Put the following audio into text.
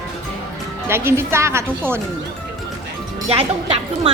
ยายกินพิซซ่าค่ะทุกคน ยายต้องจับขึ้นมา